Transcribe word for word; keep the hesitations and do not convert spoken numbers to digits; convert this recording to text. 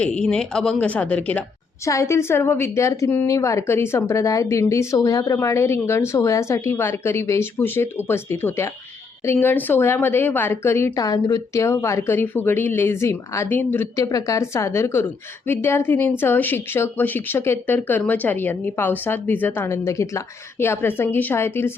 हिने अभंग सादर केला. शाळेतील सर्व विद्यार्थिनींनी वारकरी संप्रदाय दिंडी सोहळ्याप्रमाणे रिंगण सोहळ्यासाठी वारकरी वेशभूषेत उपस्थित होत्या. रिंगण सोहळ्यामध्ये वारकरी टाळनृत्य, वारकरी फुगडी, लेझिम आदी नृत्यप्रकार सादर करून विद्यार्थिनींसह शिक्षक व शिक्षकेतर कर्मचारी यांनी पावसात भिजत आनंद घेतला. या प्रसंगी शाळेतील.